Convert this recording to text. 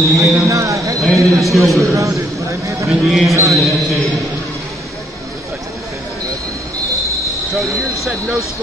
Indiana, Landon Childers from Indiana to the head table. So you said no score.